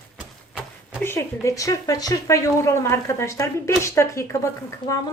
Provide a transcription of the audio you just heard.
Bu şekilde çırpa çırpa yoğuralım arkadaşlar. Bir 5 dakika bakın kıvamı.